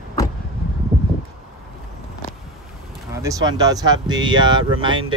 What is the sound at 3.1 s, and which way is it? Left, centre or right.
Speech, centre.